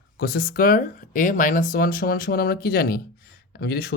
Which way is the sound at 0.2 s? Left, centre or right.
Left.